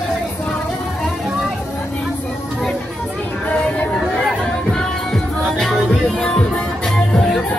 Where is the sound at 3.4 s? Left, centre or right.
Centre.